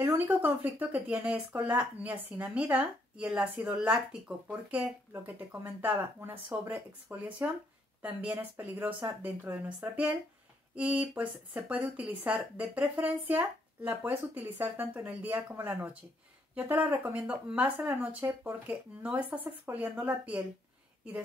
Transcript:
El único conflicto que tiene es con la niacinamida y el ácido láctico, porque lo que te comentaba, una sobreexfoliación también es peligrosa dentro de nuestra piel y pues se puede utilizar de preferencia, la puedes utilizar tanto en el día como en la noche. Yo te la recomiendo más en la noche porque no estás exfoliando la piel y